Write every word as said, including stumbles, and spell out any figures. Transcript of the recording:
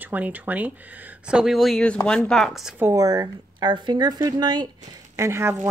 twenty twenty. So we will use one box for our finger food night and have one.